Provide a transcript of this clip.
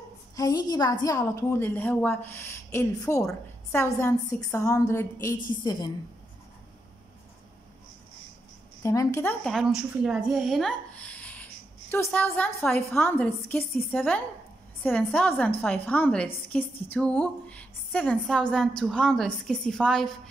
هيجي بعديه على طول اللي هو ال 4687. تمام كده. تعالوا نشوف اللي بعديها هنا: 2567، 7562، 7265.